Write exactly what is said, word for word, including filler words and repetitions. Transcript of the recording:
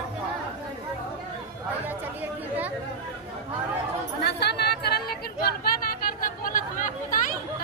भैया चलिए ठीक है। नशा ना करल लेकिन बोलबा ना करता, बोलत हमें खुदाई।